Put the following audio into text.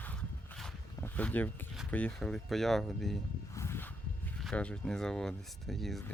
А то дівки поїхали по ягоди і кажуть, не заводись, то їздив.